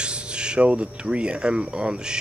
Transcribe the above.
Show the 3M on the